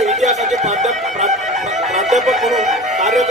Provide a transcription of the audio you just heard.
इतिहासाचे प्राध्यापक म्हणून कार्य.